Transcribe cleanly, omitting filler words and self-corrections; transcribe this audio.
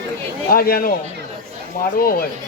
આજ એનો મારવો હોય.